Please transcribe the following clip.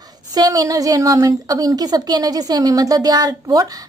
Same energy environment. अब इनकी सबकी एनर्जी सेम है, मतलब they are what?